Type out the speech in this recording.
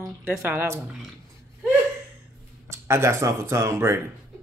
That's all I want. I got something for Tom Brady.